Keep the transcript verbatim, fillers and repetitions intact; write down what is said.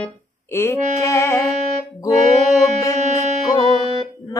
ایکے گوبند کو۔